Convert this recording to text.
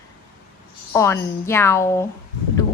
อ่อนเยาว์ดู